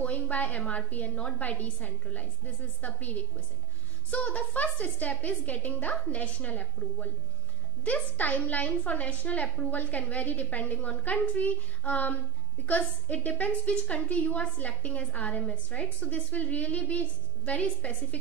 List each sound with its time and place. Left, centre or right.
0.0 s a woman's voice: left
4.1 s a woman's voice: left